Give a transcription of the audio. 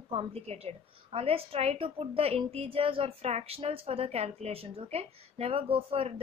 Complicated. Always try to put the integers or fractionals for the calculations. Okay, never go for